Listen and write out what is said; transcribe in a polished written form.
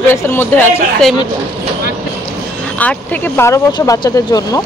ড্রেসের মধ্যে আছে, সেম 8 থেকে 12 বছর বাচ্চাদের জন্য।